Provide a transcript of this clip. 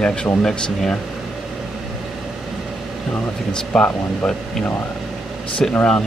The actual mix in here. I don't know if you can spot one, but you know, sitting around.